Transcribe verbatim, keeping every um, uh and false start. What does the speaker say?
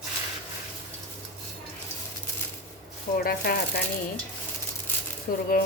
थोडासा हाताने चुरगळून.